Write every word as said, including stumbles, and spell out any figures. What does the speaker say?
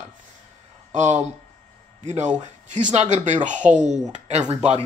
Um, you know, he's not gonna be able to hold everybody.